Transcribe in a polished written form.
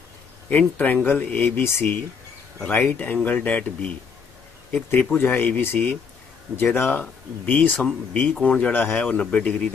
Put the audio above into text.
In triangle ABC, right angled at B. اک تربھج ہے ABC، جیہدا B کون جیہڑا ہے اوہ 90 ڈگری۔